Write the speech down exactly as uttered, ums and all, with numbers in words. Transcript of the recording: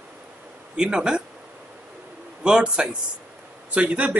இன்னொன்று word size. So இதை.